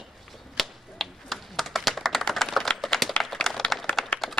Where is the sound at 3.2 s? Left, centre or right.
Left.